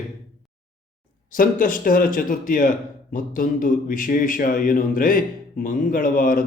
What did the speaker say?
ಸಂಕಷ್ಟಹರ ಚತುರ್ಥಿಯ ಮತ್ತೊಂದು ವಿಶೇಷ ಏನು ಅಂದರೆ, ಮಂಗಳವಾರದ.